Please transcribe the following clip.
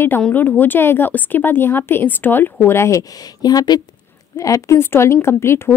Download हो जाएगा। उसके बाद यहाँ पे इंस्टॉल हो रहा है, यहाँ पे ऐप की इंस्टॉलिंग कंप्लीट हो।